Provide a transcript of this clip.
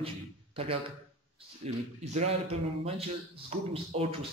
Tak jak Izrael w pewnym momencie zgubił z oczu.